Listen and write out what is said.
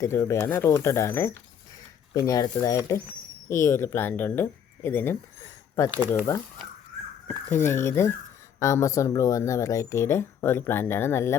രൂപയാണ്, റൂട്ടഡാണ്. പിന്നെ അടുത്തതായിട്ട് ഈ ഒരു പ്ലാന്റ് ഉണ്ട്, ഇതിനും 10 രൂപ. പിന്നെ ഇത് ആമസോൺ ബ്ലൂ എന്ന വെറൈറ്റിയുടെ ഒരു പ്ലാന്റാണ്. നല്ല